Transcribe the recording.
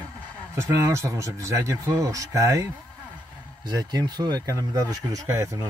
Αυτός πρέπει να είναι ο σταθμός από τη Ζάκυνθο, ο Sky. Ζακύνθο, έκανε μετάδοση και το Sky Αθηνών.